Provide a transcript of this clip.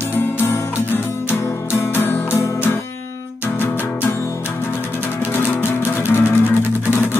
(no speech)